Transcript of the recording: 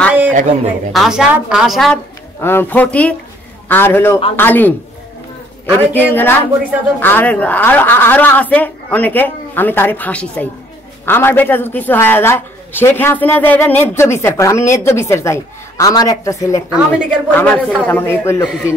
এখন বলুন। আসাদ, ফটিক আর হলো আলিম, এদের তিনজনা। আর আরো আছে অনেকে। আমি তারে ফাঁসি চাই। আমার বেটা যদি কিছু হয়ে যায়, শেখ হাসিনা যে এটা ন্যায্য বিচার করে, আমি ন্যায্য বিচার চাই। আমার একটা ছেলে একটা মেয়ে, আমার ছেলেকে আমাকে এই করলো কিছু।